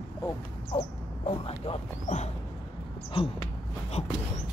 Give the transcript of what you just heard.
Oh my God. Oh.